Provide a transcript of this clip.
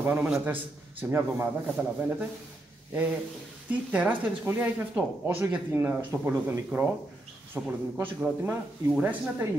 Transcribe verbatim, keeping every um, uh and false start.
Λαμβάνουμε ένα τεστ σε μια εβδομάδα, καταλαβαίνετε ε, τι τεράστια δυσκολία έχει αυτό. Όσο για την, στο πολεοδομικό, στο πολεοδομικό συγκρότημα, οι ουρές είναι ατελείωτες.